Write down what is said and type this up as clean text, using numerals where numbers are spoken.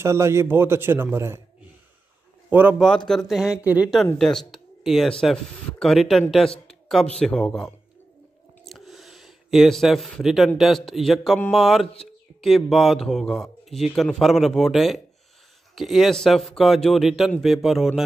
माशाअल्लाह ये बहुत अच्छे नंबर हैं। और अब बात करते हैं कि written test ASF का रिटन टेस्ट कब से होगा। ASF written test 1 मार्च के बाद होगा। ये कन्फर्म रिपोर्ट है कि ASF का जो रिटन पेपर होना।